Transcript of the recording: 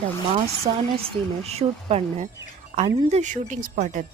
மாசான சீனை ஷூட் பண்ண அந்த ஷூட்டிங் ஸ்பாட்டை.